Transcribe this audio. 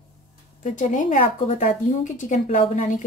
तो चलें मैं आपको बताती हूँ कि चिकन पुलाव बनाने के